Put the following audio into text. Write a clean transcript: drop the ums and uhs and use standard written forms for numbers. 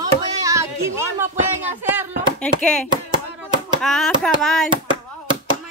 Aquí mismo pueden hacerlo. ¿El qué? Ah, cabal.